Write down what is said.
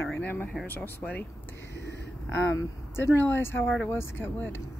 Right now my hair is all sweaty. Didn't realize how hard it was to cut wood.